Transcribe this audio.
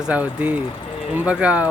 Saudi. Kumbaga,